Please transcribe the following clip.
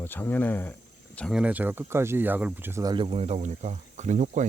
작년에 제가 끝까지 약을 묻혀서 날려보내다 보니까 그런 효과.